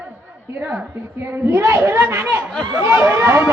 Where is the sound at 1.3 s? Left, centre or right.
Right.